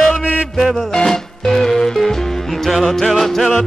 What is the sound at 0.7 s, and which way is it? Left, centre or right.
Music, centre.